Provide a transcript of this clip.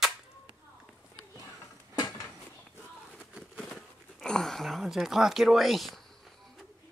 Don't let that cloth get away.